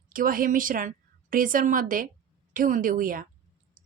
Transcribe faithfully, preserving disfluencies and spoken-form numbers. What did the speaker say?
किंवा हे मिश्रण फ्रीजरमध्ये ठेवून देऊया.